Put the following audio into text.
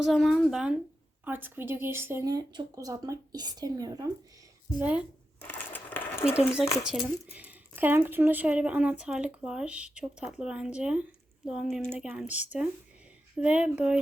O zaman ben artık video girişlerini çok uzatmak istemiyorum. Ve videomuza geçelim. Kalem kutumda şöyle bir anahtarlık var. Çok tatlı bence. Doğum günümde gelmişti. Ve böyle.